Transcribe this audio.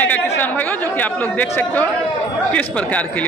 किसान भाइयों, जो कि आप लोग देख सकते हो किस प्रकार के लिए।